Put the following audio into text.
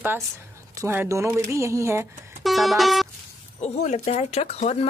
पास। तुम्हारे दोनों बेबी यही है, शाबाश। ओहो, लगता है ट्रक हॉर्न।